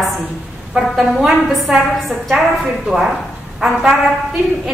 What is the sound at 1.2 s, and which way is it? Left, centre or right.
A woman's voice, centre.